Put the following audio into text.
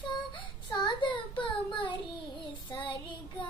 सा ध प म रे सा रे ग।